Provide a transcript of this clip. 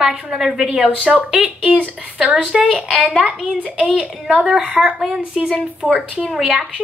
Back to another video. So it is Thursday, and that means another Heartland Season 14 reaction.